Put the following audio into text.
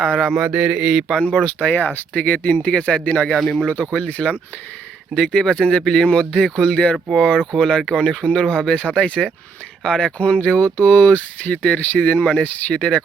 আর আমাদের এই পান বরস্তায় আজ থেকে 3 থেকে 4 দিন আগে আমি মূলত খোল দিছিলাম। দেখতেই পাচ্ছেন যে পিলির মধ্যে খোল দেওয়ার পর খোল আর কি অনেক সুন্দরভাবে সাতাইছে। আর এখন যেহেতু শীতের সিজন, মানে শীতের।